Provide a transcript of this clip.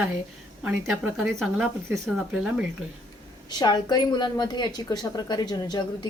आहे आणि त्याप्रकारे चांगला प्रतिसाद आपल्याला मिळतो आहे. शाळकरी मुलांमध्ये याची कशा प्रकारे जनजागृती?